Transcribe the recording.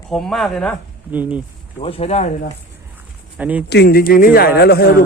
คมมากเลยนะ นี่นี่ ถือว่าใช้ได้เลยนะ อันนี้ กิ่งจริงๆนี่ใหญ่นะเราให้ดู